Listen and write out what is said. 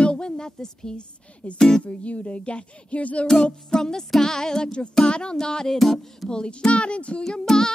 Knowing that this piece is here for you to get. Here's the rope from the sky, electrified, I'll knot it up. Pull each knot into your mind.